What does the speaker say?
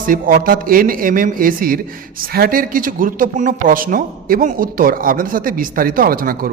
অর্থাৎ এনএমএমএসির স্যাটের কিছু গুরুত্বপূর্ণ প্রশ্ন এবং উত্তর আপনাদের সাথে বিস্তারিত আলোচনা করব।